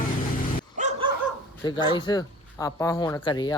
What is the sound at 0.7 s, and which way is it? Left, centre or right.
Dog, right.